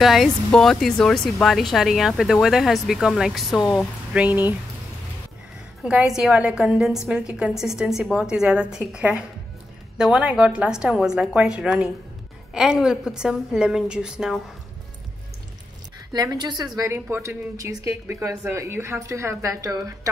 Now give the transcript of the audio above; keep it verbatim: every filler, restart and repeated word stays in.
Guys, बहुत ही ज़ोर सी बारिश आ रही है यहाँ पे। The weather has become like so rainy. Guys, ये वाले कंडेंस मिल्क की कंसिस्टेंसी बहुत ही ज़्यादा थिक है। The one I got last time was like quite runny. And we'll put some lemon juice now. Lemon juice is very important in cheesecake because uh, you have to have that uh,